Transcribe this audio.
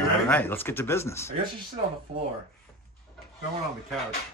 All right, let's get to business. I guess you should sit on the floor. Don't want on the couch.